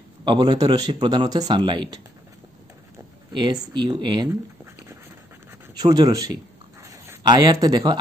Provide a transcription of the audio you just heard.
অবলোহিত রশ্মির প্রধান হচ্ছে সানলাইট, SUN, সূর্যরশ্মি। আইআরতে দেখো।